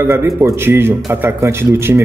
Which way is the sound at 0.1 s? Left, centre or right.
Right.